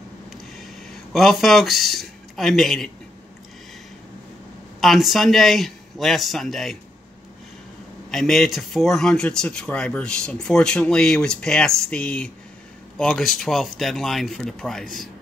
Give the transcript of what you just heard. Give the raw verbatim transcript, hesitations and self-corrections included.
Well, folks, I made it. On Sunday, last Sunday, I made it to four hundred subscribers. Unfortunately, it was past the August twelfth deadline for the prize.